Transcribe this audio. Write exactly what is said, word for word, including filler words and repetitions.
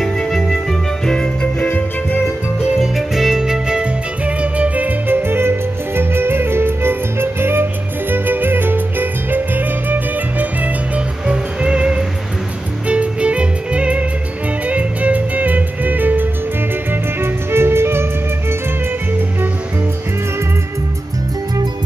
(no speech)